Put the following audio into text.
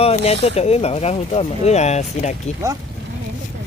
Nhà tôi cho ư mà ra hồ tôi mà ư là xì đà ký.